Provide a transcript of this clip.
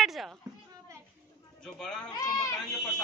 बैठ जाओ। जो बड़ा है उसको बताएंगे।